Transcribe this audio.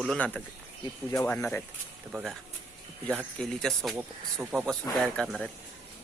बोललो ना आता, ही पूजा बांधणार आहेत. तर बघा, ही पूजा हा केलीच्या सोपापासून तयार करणार आहेत.